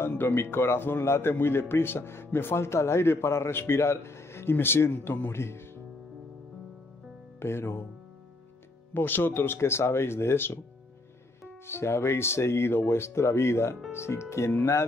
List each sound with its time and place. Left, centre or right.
0.2 s speech: left
5.4 s speech: left
7.3 s speech: left
8.9 s speech: left